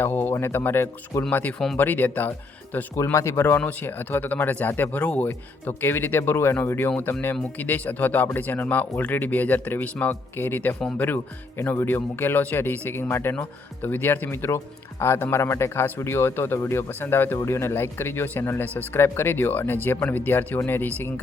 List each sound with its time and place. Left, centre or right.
0.0 s a man's voice: left
1.5 s speech: centre
1.8 s a man's voice: left
2.9 s a man's voice: left
14.3 s a man's voice: left